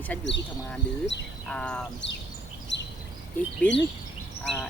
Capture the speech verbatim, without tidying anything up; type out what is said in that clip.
ฉันอยู่ที่ทำงานหรืออ่า Ich bin.